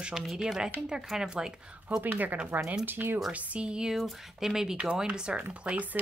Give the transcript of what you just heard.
Media, but I think they're kind of like hoping they're going to run into you or see you. They may be going to certain places.